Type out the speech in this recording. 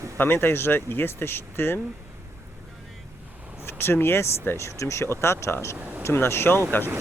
Pamiętaj, że jesteś tym, w czym jesteś, w czym się otaczasz, czym nasiąkasz i